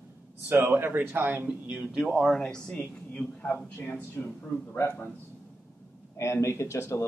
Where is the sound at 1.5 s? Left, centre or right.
Centre.